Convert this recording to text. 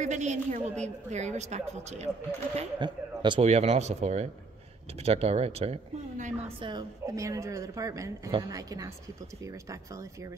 Everybody in here will be very respectful to you, okay? Yeah, that's what we have an officer for, right? To protect our rights, right? Well, and I'm also the manager of the department, and I can ask people to be respectful if you're